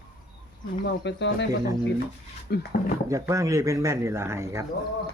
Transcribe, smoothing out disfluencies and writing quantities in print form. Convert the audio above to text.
เบาไปต่อเลย เป็น บ่ต้องปิด อยากว่างเลขเป็นแม่นนี่ล่ะให้ครับ